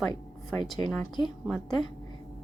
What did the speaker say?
5 chain ಹಾಕಿ ಮತ್ತು.